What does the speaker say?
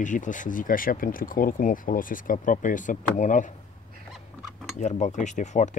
Să zic așa, pentru că oricum o folosesc aproape săptămânal. Iarba crește foarte